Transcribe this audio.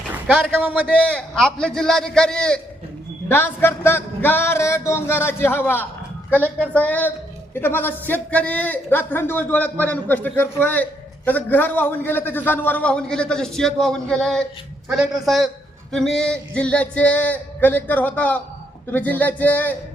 कार्यक्रमामध्ये आपले जिल्हाधिकारी डान्स करतात, गार डोंगराची हवा. कलेक्टर साहेब, इथं माझा शेतकरी रात्रंदिवस डोळ्यात पाण्यानं कष्ट करतोय. त्याचं घर वाहून गेलं, त्याचे जनावर वाहून गेले, त्याचे शेत वाहून गेले. कलेक्टर साहेब, तुम्ही जिल्ह्याचे कलेक्टर होता, तुम्ही जिल्ह्याचे.